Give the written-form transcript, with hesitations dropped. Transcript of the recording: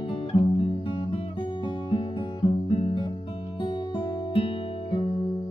(no speech)